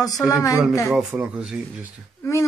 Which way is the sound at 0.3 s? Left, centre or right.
Left.